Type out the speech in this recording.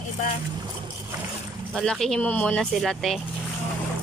Iba. Palakihin mo muna sila, te.